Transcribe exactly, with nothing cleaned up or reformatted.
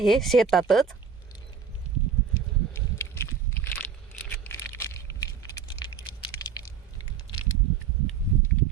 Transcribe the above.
हे शेतातच.